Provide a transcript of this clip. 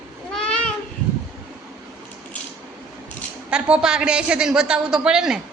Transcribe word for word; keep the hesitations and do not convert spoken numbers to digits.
તાર પપ્પા આગળ આવશે તેને બતાવવું તો પડે ને.